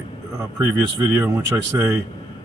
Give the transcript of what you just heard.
Previous video in which I say